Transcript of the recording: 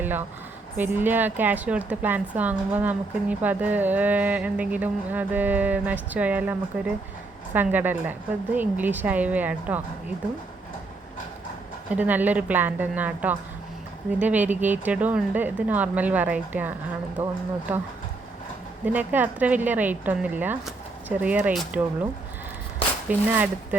വലിയ ക്യാഷ് കൊടുത്ത് പ്ലാന്റ്സ് വാങ്ങുമ്പോൾ നമുക്ക് ഇനിയിപ്പോൾ അത് എന്തെങ്കിലും അത് നശിച്ചു പോയാൽ നമുക്കൊരു സങ്കടമല്ലേ. അപ്പോൾ ഇത് ഇംഗ്ലീഷ് ഹൈവേ കേട്ടോ. ഇതും ഒരു നല്ലൊരു പ്ലാന്റ് തന്നെ കേട്ടോ. ഇതിന്റെ വെരിഗേറ്റഡും ഉണ്ട്. ഇത് നോർമൽ വെറൈറ്റി ആണെന്ന് തോന്നുന്നു കേട്ടോ. ഇതിനൊക്കെ അത്ര വലിയ റേറ്റൊന്നുമില്ല, ചെറിയ റേറ്റേ ഉള്ളൂ. പിന്നെ അടുത്ത.